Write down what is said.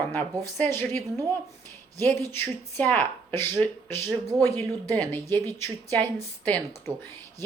Бо все ж рівно є відчуття живої людини, є відчуття інстинкту.